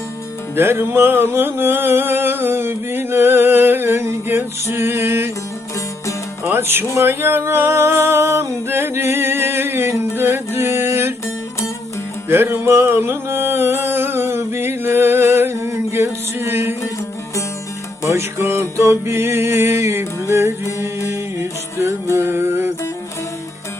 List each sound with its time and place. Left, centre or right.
0.5 s music: right
6.4 s music: right
12.3 s music: right
18.1 s music: right
22.1 s mantra: right